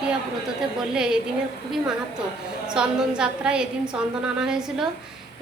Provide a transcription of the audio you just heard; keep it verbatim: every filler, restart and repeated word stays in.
ব্রততে বললে এই দিনের খুবই মাহাত্ম্য। চন্দন যাত্রায় এদিন চন্দন আনা হয়েছিল।